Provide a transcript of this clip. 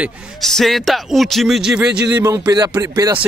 Senta o time de Verde Limão pela